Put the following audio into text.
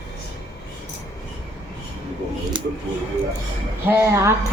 হ্যাঁ, আর।